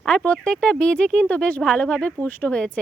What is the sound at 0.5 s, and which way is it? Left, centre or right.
A woman's voice, centre.